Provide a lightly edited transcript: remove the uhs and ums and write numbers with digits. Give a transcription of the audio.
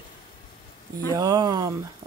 Yum.